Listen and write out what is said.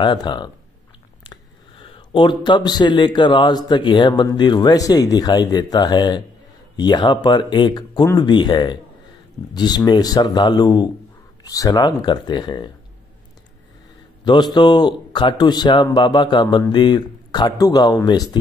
था और तब से लेकर आज तक यह मंदिर वैसे ही दिखाई देता है। यहाँ पर एक कुंड भी है जिसमें श्रद्धालु स्नान करते हैं। दोस्तों, खाटू श्याम बाबा का मंदिर खाटू गांव में स्थित।